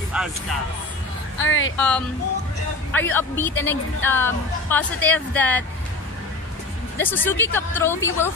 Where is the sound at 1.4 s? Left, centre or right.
Left.